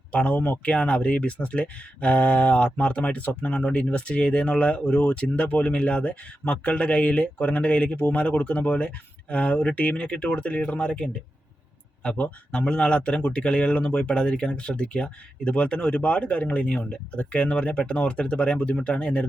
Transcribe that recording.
പണവും ഒക്കെയാണ് അവർ ഈ ബിസിനസ്സിൽ ആത്മാർത്ഥമായിട്ട് സ്വപ്നം കണ്ടുകൊണ്ട് ഇൻവെസ്റ്റ് ചെയ്തതെന്നുള്ള ഒരു ചിന്ത പോലുമില്ലാതെ മക്കളുടെ കയ്യിൽ, കുരങ്ങന്റെ കയ്യിലേക്ക് പൂമാല കൊടുക്കുന്ന പോലെ ഒരു ടീമിനൊക്കെ ഇട്ട് കൊടുത്ത ലീഡർമാരൊക്കെ ഉണ്ട്. അപ്പോൾ നമ്മൾ നാളെ അത്തരം കുട്ടിക്കളികളിലൊന്നും പോയി പെടാതിരിക്കാനൊക്കെ ശ്രദ്ധിക്കുക. ഇതുപോലെ തന്നെ ഒരുപാട് കാര്യങ്ങൾ ഇനിയുണ്ട്. അതൊക്കെ എന്ന് പറഞ്ഞാൽ പെട്ടെന്ന് ഓർത്തെടുത്ത് പറയാൻ ബുദ്ധിമുട്ടാണ്. എന്നിരുന്നാലും.